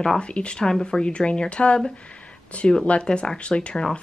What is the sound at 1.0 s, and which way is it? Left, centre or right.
Speech, left.